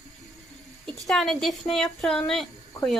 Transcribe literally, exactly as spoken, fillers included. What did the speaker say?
İki tane defne yaprağını koyalım.